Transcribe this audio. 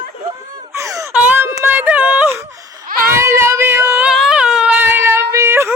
Madhu, I love you, I love you.